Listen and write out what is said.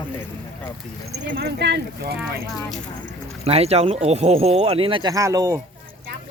ไม่ได้มาเหมือนกัน ไหนจองนู้นโอ้โห อันนี้น่าจะ5 โล